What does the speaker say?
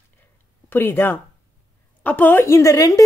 புரியுதா? அப்போ இந்த ரெண்டு